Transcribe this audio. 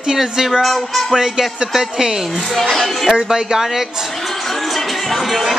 15 to 0 when it gets to 15. Everybody got it?